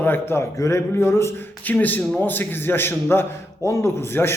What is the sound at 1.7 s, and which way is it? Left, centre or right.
Speech, left.